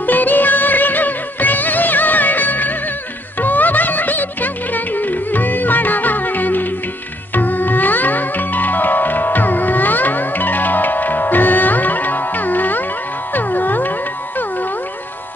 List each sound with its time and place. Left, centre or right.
0.0 s music: left